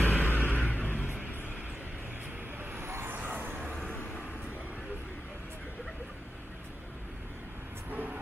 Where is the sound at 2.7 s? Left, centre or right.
Right.